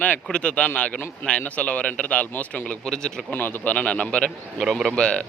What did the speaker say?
கொடுத்து தான் ஆகணும். நான் என்ன சொல்ல வரேன்றது ஆல்மோஸ்ட் உங்களுக்கு புரிஞ்சிட்ருக்கோன்னு வந்து பார்த்தீங்கன்னா நான் நம்புகிறேன். ரொம்ப ரொம்ப.